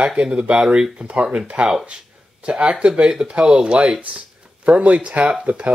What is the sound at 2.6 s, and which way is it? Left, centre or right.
Speech, right.